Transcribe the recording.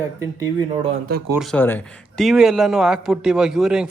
ಹಾಕ್ತೀನಿ, ಟಿವಿ ನೋಡು ಅಂತ ಕೂರ್ಸೋರೆ. ಟಿವಿ ಎಲ್ಲಾನು ಹಾಕ್ಬಿಟ್ಟು ಇವಾಗ ಇವ್ರು ಹೆಂಗೆ.